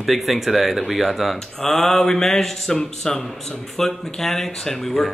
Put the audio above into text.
Big thing today that we got done. We managed some foot mechanics, and we worked.